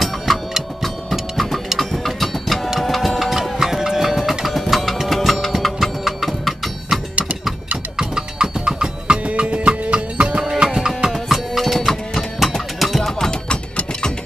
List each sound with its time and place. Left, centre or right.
1.1 s printer: centre
1.8 s a sound: centre
2.8 s music: centre
8.0 s music: centre
9.2 s music: right
11.1 s music: centre
13.3 s mechanisms: left